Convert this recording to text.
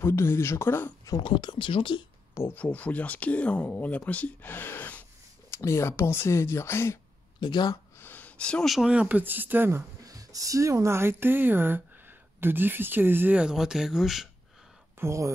De donner des chocolats, sur le court terme, c'est gentil. Bon, faut dire ce qui est, hein, on apprécie. Mais à penser et dire, hé, les gars, si on changeait un peu de système, si on arrêtait de défiscaliser à droite et à gauche pour